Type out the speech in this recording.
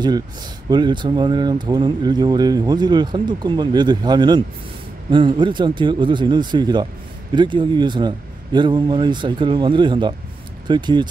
월 1천만 원이라는 돈은 1개월에 묘지를 한두 건만 매도하면은 어렵지 않게 얻을 수 있는 수익이다. 이렇게 하기 위해서는 여러분만의 사이클을 만들어야 한다. 특히.